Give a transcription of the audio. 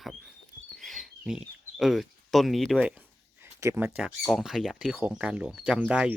ครับ นี่ ต้นนี้ด้วย เก็บมาจากกองขยะที่โครงการหลวงจำได้อยู่